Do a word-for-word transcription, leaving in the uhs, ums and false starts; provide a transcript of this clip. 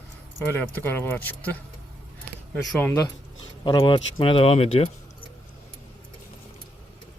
Öyle yaptık, arabalar çıktı. Ve şu anda arabalar çıkmaya devam ediyor.